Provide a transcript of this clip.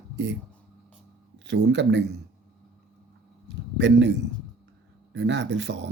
อีก0กับ1เป็น1เดินหน้าเป็น2